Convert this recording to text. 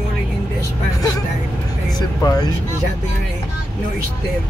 In the Spanish time. Si Pai. Sabi nga eh, no step.